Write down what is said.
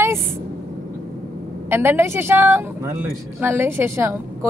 എന്തുണ്ട് വിശേഷം? നല്ല വിശേഷം. നല്ല വിശേഷം.